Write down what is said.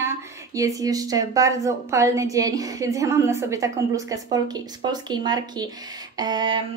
Jest jeszcze bardzo upalny dzień, więc ja mam na sobie taką bluzkę z polskiej marki.